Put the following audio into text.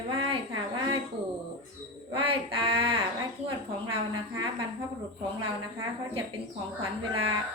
ไหว้ค่ะไหว้ปู่ ไหว้ตาไหว้ทวดของเรานะคะ บรรพบุรุษของเรานะคะเขาจะเป็นของขวัญเวลา